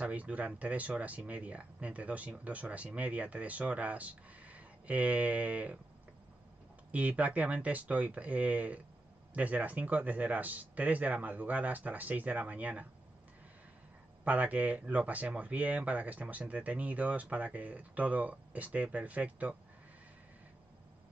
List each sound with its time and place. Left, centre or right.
0.0 s speech: right
6.9 s speech: right
14.2 s speech: right